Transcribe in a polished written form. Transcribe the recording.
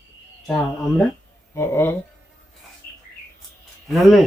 Cha, আমরা? Oo. Name.